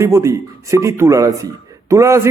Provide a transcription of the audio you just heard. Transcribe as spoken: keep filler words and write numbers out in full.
অধিপতি, সেটি তুলা রাশি। তুলা রাশি।